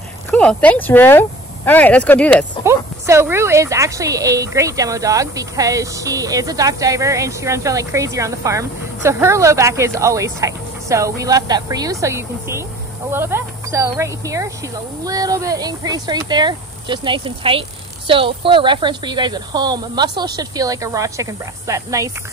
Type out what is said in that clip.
Cool. Thanks, Rue. All right, let's go do this. Cool. So Rue is actually a great demo dog because she is a dock diver and she runs around like crazy around the farm. So her low back is always tight. So we left that for you so you can see a little bit. So right here, she's a little bit increased right there, just nice and tight. So for a reference for you guys at home, muscle should feel like a raw chicken breast, that nice